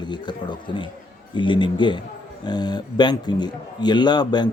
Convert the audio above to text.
ಕರ್ಕೊಂಡು ಹೋಗ್ತೀನಿ. ಇಲ್ಲಿ ನಿಮಗೆ ಬ್ಯಾಂಕಿಂಗ್ ಎಲ್ಲ ಬ್ಯಾಂಕ್.